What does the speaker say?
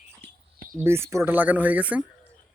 বীজ পুরোটা লাগানো হয়ে গেছে।